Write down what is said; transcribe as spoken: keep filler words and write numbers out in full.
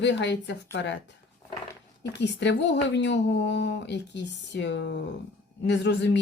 Двигається вперед. Якісь тривоги в нього, якісь е, незрозумілі.